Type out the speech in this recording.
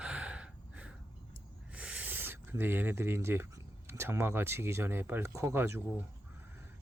근데 얘네들이 이제 장마가 지기 전에 빨리 커가지고.